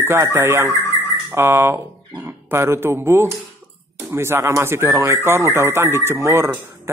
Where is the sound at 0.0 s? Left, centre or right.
Right.